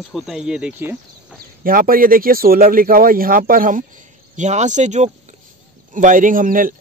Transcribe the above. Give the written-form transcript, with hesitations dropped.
होते हैं। ये देखिए यहाँ पर, ये देखिए सोलर लिखा हुआ है। यहाँ पर हम यहाँ से जो वायरिंग हमने